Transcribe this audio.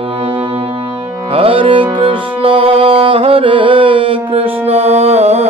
Hare Krishna Hare Krishna.